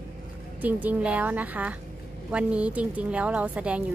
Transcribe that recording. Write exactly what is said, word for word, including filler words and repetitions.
จริงๆแล้วนะคะ วันนี้จริงๆแล้วเราแสดงอยู่